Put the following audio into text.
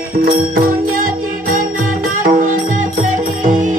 पुण्याची गणना कोण करी?